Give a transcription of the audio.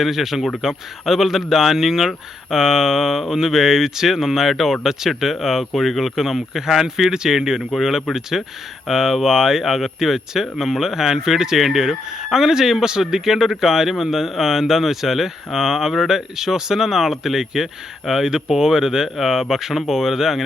ശേഷം കൊടുക്കാം. അതുപോലെ തന്നെ ധാന്യങ്ങൾ ഒന്ന് വേവിച്ച് നന്നായിട്ട് ഉടച്ചിട്ട് കോഴികൾക്ക് നമുക്ക് ഹാൻഡ് ഫീഡ് ചെയ്യേണ്ടി വരും. കോഴികളെ പിടിച്ച് വായ് അകത്തി വെച്ച് നമ്മൾ ഹാൻഡ് ഫീഡ് ചെയ്യേണ്ടി വരും. അങ്ങനെ ചെയ്യുമ്പോൾ ശ്രദ്ധിക്കേണ്ട ഒരു കാര്യം എന്താണെന്ന് വെച്ചാൽ അവരുടെ ശ്വസന നാളത്തിലേക്ക് ഇത് പോവരുത്, ഭക്ഷണം പോവരുത്. അങ്ങനെ.